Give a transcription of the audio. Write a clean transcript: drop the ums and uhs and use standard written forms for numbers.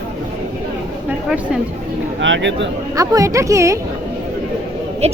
5%। আগে তো। আপু, এটা কি?